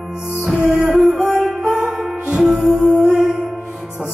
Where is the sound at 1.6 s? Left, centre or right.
Right.